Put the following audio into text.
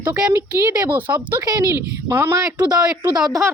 তোকে আমি কি দেবো, সব তো খেয়ে নিলি। মা মা একটু দাও একটু দাও, ধর।